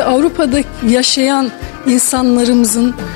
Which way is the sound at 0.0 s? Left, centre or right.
Left.